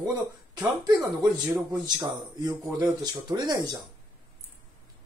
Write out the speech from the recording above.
このキャンペーンが残り16日間有効だよとしか取れないじゃん。